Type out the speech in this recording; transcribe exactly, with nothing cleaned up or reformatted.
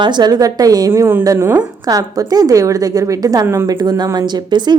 ఉపవాసాలు గట్టా ఏమీ ఉండను, కాకపోతే దేవుడి దగ్గర పెట్టి దండం పెట్టుకుందాం అని చెప్పేసి.